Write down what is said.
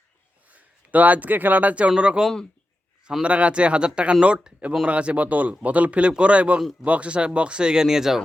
তো আজকে খেলাটা হচ্ছে অন্যরকম। সামনে রাখা আছে 1000 টাকার নোট এবং রাখা আছে বোতল। বোতল ফিলিপ করো এবং বক্সে বক্সে এগিয়ে নিয়ে যাও।